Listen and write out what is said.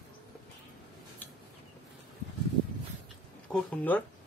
খুব সুন্দর।